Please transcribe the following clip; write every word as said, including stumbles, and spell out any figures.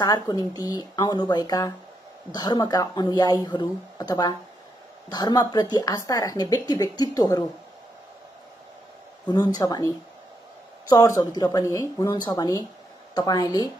उपचारको निम्ति आउनुभएका धर्मका अनुयायीहरू अथवा धर्मप्रति आस्था राख्ने व्यक्ति व्यक्तित्वहरू हुनुहुन्छ भने, चर्चहरूतिर पनि है हुनुहुन्छ भने तपाईले।